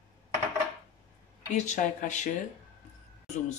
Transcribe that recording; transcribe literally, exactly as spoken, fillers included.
Bir çay kaşığı tuzumuzu.